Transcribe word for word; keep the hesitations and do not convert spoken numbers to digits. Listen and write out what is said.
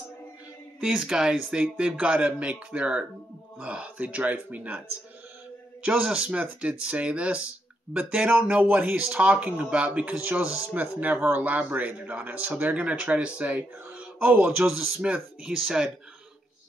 These guys, they, they've got to make their... Oh, they drive me nuts. Joseph Smith did say this, but they don't know what he's talking about because Joseph Smith never elaborated on it. So they're gonna try to say, oh, well, Joseph Smith, he said,